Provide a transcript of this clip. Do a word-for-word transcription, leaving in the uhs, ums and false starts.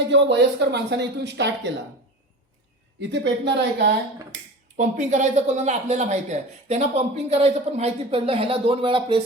जेव्हा वयस्कर माणसाने इथून स्टार्ट केला, इथे पेटणार आहे काय? पंपिंग करायचं कोणाला आपल्याला माहिती आहे. त्यांना पंपिंग करायचं पण माहिती पडलं. ह्याला दोन वेळा प्रेस.